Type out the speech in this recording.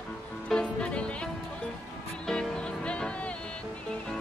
Yo estaré lejos, muy lejos de ti.